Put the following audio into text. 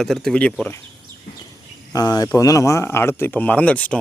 அடுத்தடுத்து வீடியோ போடுறேன். இப்போ வந்து நம்ம அடுத்து இப்போ மருந்து அடிச்சிட்டோம்.